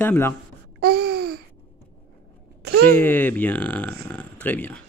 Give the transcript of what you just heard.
كاملة. Très bien, très bien.